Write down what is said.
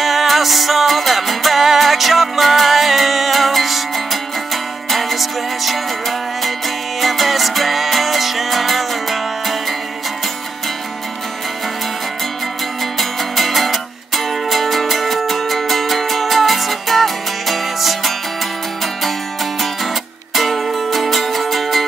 On the back of my hands, and they scratch and write me, and they scratch and write. Lots of.